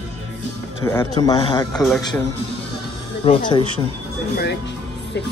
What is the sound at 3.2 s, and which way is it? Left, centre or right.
Speech, centre.